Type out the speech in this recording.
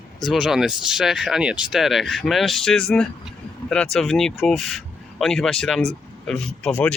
Złożony z trzech, a nie czterech mężczyzn, pracowników. Oni chyba się tam powodzi.